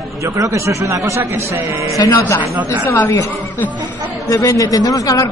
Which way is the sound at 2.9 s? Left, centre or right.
Left.